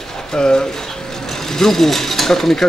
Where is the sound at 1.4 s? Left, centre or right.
Centre.